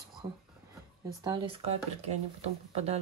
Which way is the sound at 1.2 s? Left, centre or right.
Centre.